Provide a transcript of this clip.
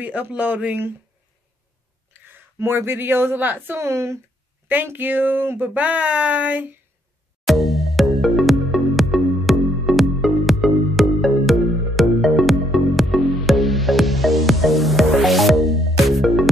Be uploading more videos a lot soon. Thank you. Bye-bye.